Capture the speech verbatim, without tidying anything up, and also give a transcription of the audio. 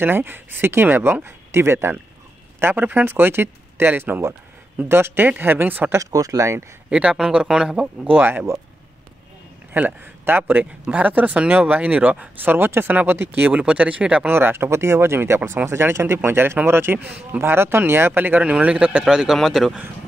ନାହିଁ ସିକିମ୍ ଏବଂ ତିବେତାନ। ତାପରେ ଫ୍ରେଣ୍ଡସ୍ କହିଛି ତେୟାଳିଶ number, the state having shortest coast line, ଏଇଟା ଆପଣଙ୍କର କ'ଣ ହେବ? ଗୋଆ ହେବ, ହେଲା। ତାପରେ ଭାରତର ସୈନ୍ୟବାହିନୀର ସର୍ବୋଚ୍ଚ ସେନାପତି କିଏ ବୋଲି ପଚାରିଛି। ଏଇଟା ଆପଣଙ୍କର ରାଷ୍ଟ୍ରପତି ହେବ, ଯେମିତି ଆପଣ ସମସ୍ତେ ଜାଣିଛନ୍ତି। ପଇଁଚାଳିଶ ନମ୍ବର ଅଛି, ଭାରତ ନ୍ୟାୟପାଳିକାର ନିମ୍ନଲିଖିତ କ୍ଷେତ୍ରାଧିକାର ମଧ୍ୟରୁ।